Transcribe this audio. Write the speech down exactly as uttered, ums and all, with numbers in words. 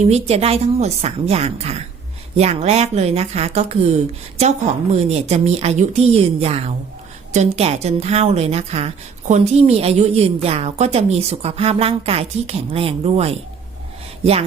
วิตจะได้ทั้งหมด สาม อย่างค่ะ อย่างแรกเลยนะคะก็คือเจ้าของมือเนี่ยจะมีอายุที่ยืนยาว จนแก่จนเฒ่าเลยนะคะ คนที่มีอายุยืนยาวก็จะมีสุขภาพร่างกายที่แข็งแรงด้วย อย่าง